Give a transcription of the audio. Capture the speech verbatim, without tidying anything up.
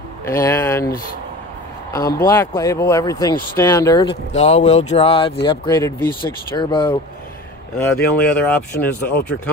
And on Black Label, everything's standard. The all-wheel drive, the upgraded V six turbo. Uh, the only other option is the Ultra